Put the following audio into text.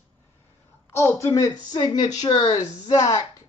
Ultimate Signature, Zach